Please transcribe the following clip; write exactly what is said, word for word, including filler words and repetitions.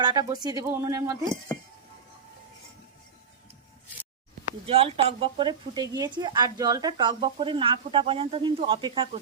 কড়াটা বসিয়ে দেবো উনুনের মধ্যে। জল টকবক করে ফুটে গিয়েছে, আর জলটা টকবক করে না ফোটা পর্যন্ত কিন্তু অপেক্ষা করতে।